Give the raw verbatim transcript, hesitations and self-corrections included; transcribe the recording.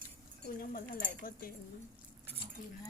กูยังบ่ทันไหลโปรตีน ตีน.